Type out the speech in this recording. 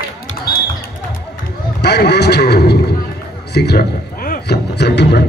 Point goes to Sikra. Sakthi.